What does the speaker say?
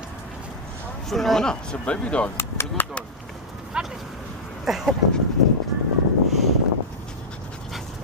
So Luna, it's a baby dog. It's a good dog.